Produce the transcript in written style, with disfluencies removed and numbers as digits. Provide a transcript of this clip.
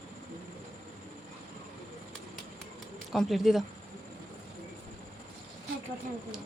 Complete, দিয়ে দাও। Thank you, thank you.